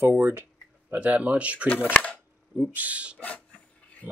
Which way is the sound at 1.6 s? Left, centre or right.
Left.